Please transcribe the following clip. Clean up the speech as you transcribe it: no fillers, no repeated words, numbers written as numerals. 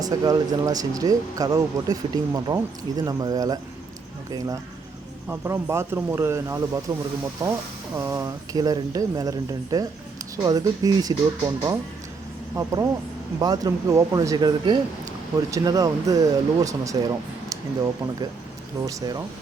வாசக்கால் ஜன்னலாம் செஞ்சுட்டு கதவு போட்டு ஃபிட்டிங் பண்ணுறோம். இது நம்ம வேலை, ஓகேங்களா. அப்புறம் பாத்ரூம் ஒரு 4 பாத்ரூம் இருக்குது மொத்தம். கீழே 2 மேலே 2ன்ட்டு. ஸோ அதுக்கு பிவிசி டோர் பண்ணுறோம். அப்புறம் பாத்ரூமுக்கு ஓப்பன் வச்சுக்கிறதுக்கு ஒரு சின்னதாக வந்து லூவர்ஸ் ஒன்று செய்கிறோம். இந்த ஓப்பனுக்கு லூவர்ஸ் செய்கிறோம்.